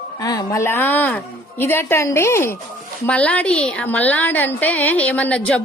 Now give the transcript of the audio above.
మళ్ళా ఇదట అండి మల్లాడి. మల్లాడి అంటే ఏమన్నా జబ్బు.